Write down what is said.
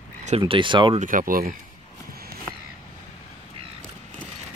It's even desoldered a couple of them.